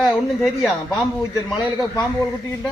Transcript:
ஒன்றும் தெரியாது. பாம்பு பூச்சல் மலையில பாம்பு குத்திக்கிட்டா.